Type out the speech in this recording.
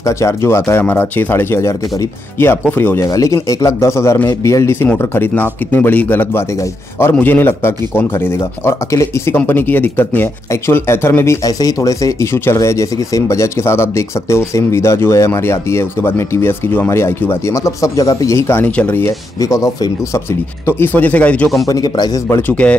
का चार्ज जो आता है हमारा 6-6.5 हज़ार के करीब, ये आपको फ्री हो जाएगा। लेकिन 1,10,000 में BLDC motor खरीदना कितनी बड़ी गलत बात है गाइस, और मुझे नहीं लगता कि कौन खरीदेगा। और अकेले इसी कंपनी की ये दिक्कत नहीं है, एक्चुअल एथर में भी ऐसे ही थोड़े से इशू चल रहे हैं, जैसे कि सेम बजाज के साथ आप देख सकते हो, सेम विदा जो है हमारी आती है, उसके बाद में TVS की जो हमारी iQube आती है, मतलब सब जगह पे यही कहानी चल रही है because of FAME 2 subsidy. तो इस वजह से गाइस जो कंपनी के प्राइसेस बढ़ चुके हैं।